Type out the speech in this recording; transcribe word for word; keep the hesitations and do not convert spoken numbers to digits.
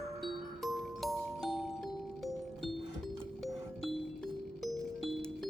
(no speech)